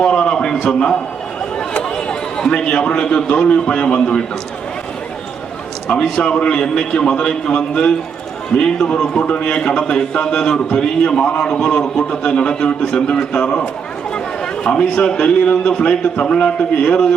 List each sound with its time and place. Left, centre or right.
0.0 s a sound: centre
0.5 s a man's voice: centre
5.9 s a man's voice: centre
14.6 s speech: centre